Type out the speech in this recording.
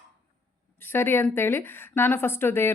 ಸರಿ ಅಂತೇಳಿ ನಾನು ಫಸ್ಟು.